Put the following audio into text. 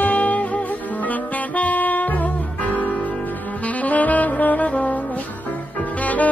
(no speech)